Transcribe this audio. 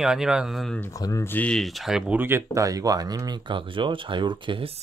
아니라는 건지 잘 모르겠다 이거 아닙니까? 그죠? 자, 요렇게.